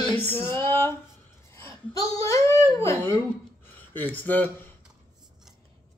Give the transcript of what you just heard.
Blue. Blue. It's the.